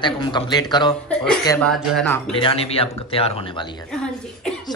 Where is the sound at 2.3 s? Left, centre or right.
Centre.